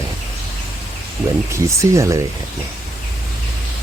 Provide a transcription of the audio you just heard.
เหมือนผีเสื้อเลยฮะเนี่ย